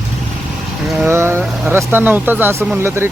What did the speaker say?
रस्ता नव्हताच असं म्हणलं तरी.